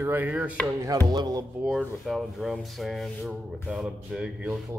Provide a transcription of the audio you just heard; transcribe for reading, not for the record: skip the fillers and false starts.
Right here showing you how to level a board without a drum sander, without a big helical